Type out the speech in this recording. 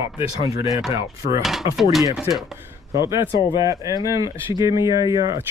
This 100 amp out for a 40 amp too. So that's all that. And then she gave me a